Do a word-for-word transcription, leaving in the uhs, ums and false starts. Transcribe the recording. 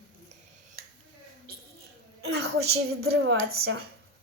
Не хоче відриватися.